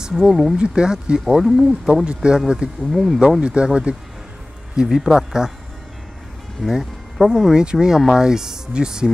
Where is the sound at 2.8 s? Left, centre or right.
Centre.